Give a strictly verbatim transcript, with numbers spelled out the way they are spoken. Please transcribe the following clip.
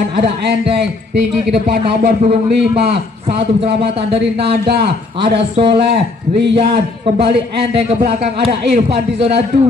Ada Endeng tinggi ke depan nomor punggung lima, satu penyelamatan dari Nanda, ada Soleh, Rian, kembali Endeng ke belakang, ada Irfan di zona dua.